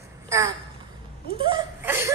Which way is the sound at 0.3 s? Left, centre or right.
Centre.